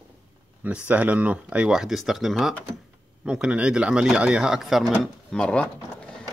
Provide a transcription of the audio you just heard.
من السهل انه اي واحد يستخدمها، ممكن نعيد العملية عليها أكثر من مرة.